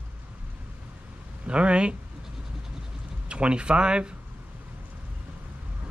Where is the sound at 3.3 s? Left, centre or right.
Right.